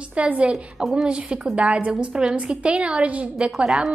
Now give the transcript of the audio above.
Trazer algumas dificuldades, alguns problemas que tem na hora de decorar.